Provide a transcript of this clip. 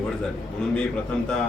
निवड झाली. म्हणून मी प्रथमतः.